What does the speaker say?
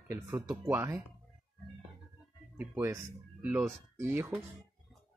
Que el fruto cuaje y pues los hijos.